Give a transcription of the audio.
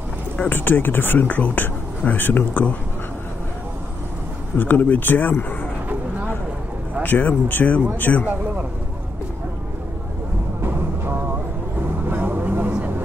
I have to take a different route. I shouldn't go. It's gonna be jam. Jam, jam, jam.